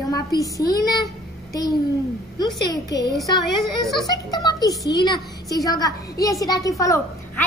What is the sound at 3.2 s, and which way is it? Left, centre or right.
Speech, centre.